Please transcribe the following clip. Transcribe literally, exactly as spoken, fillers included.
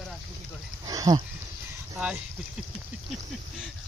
আসবে কি করে? হ্যাঁ।